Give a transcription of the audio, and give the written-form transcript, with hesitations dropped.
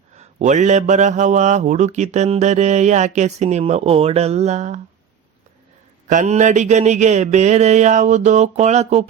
ಒಳ್ಳೆ ಬರಹವ ಹುಡುಕಿ ತಂದರೆ ಯಾಕೆ ಸಿನಿಮಾ ಓಡಲ್ಲ? ಕನ್ನಡಿಗನಿಗೆ ಬೇರೆ ಯಾವುದೋ ಕೊಳಕು.